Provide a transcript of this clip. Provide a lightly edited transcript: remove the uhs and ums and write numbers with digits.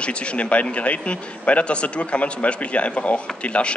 Zwischen den beiden Geräten. Bei der Tastatur kann man zum Beispiel hier einfach auch die Lasche